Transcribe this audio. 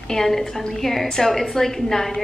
And it's finally here. So it's like 9